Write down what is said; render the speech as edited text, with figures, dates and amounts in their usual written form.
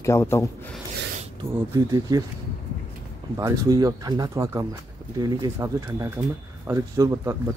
क्या बताऊँ। तो अभी देखिए बारिश हुई और ठंडा थोड़ा कम है, दिल्ली के हिसाब से ठंडा कम है। और एक चीज़ और बता।